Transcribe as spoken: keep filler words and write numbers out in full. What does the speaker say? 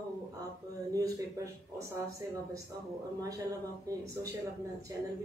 हो, आप न्यूज़पेपर औसाफ से वाबस्ता हो और माशाल्लाह आपने सोशल अपना चैनल भी।